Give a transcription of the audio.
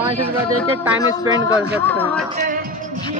5 रुपया दे के time spend कर सकते हैं।